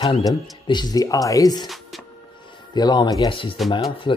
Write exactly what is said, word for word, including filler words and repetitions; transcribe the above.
Tandem. This is the eyes. The alarm, I guess, is the mouth. Look.